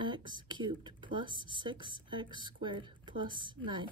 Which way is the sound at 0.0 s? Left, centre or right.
Centre.